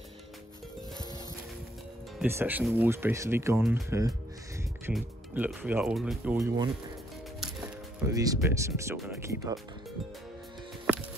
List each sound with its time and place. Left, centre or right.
2.1 s speech: centre
6.3 s speech: centre
8.0 s speech: centre